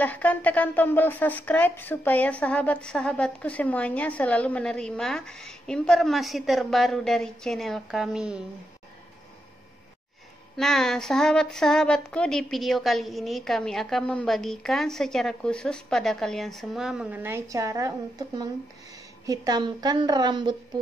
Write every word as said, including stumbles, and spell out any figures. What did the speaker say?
Silahkan tekan tombol subscribe supaya sahabat-sahabatku semuanya selalu menerima informasi terbaru dari channel kami. Nah, sahabat-sahabatku, di video kali ini kami akan membagikan secara khusus pada kalian semua mengenai cara untuk menghitamkan rambut.